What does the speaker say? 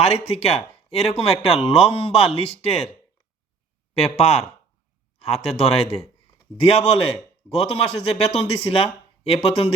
বাড়ির থেকে এরকম একটা লম্বা লিস্টের পেপার হাতে ধরাই দে, দিয়া বলে গত মাসে যে বেতন দিছিলা এ বেতন।